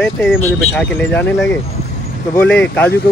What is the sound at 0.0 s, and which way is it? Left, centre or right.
Speech, centre.